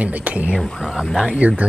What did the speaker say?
The camera. I'm not your